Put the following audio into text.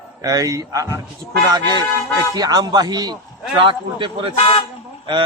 এই কিছুক্ষণ আগে একটি আমবাহী ট্রাক উল্টে পড়েছে।